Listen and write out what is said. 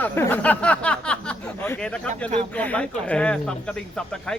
โอเคนะครับ อย่าลืมกดไลค์กดแชร์สับกระดิ่งสับตะไคร้